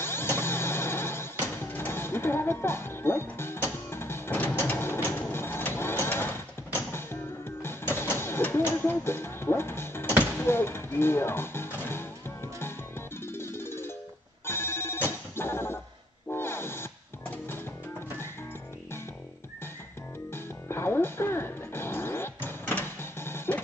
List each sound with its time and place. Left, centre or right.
0.0 s vehicle: left
10.4 s music: left
13.3 s music: left
14.4 s telephone bell ringing: left
15.3 s music: left
16.3 s vehicle: left
20.3 s music: left